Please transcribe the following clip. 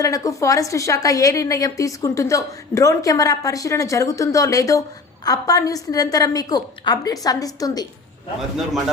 Forest శాఖ ఏ నిర్ణయం తీసుకుంటుందో, డ్రోన్ కెమెరా పరిశీలన జరుగుతుందో లేదో అప్పా న్యూస్ నిరంతరం మీకు అప్డేట్స్ అందిస్తుంది. మద్నూర్ మండల.